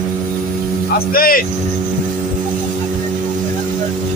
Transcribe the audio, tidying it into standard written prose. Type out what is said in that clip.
আস্তে।